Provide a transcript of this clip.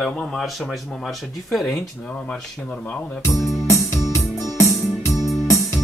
É uma marcha, mas uma marcha diferente, não é uma marchinha normal, né?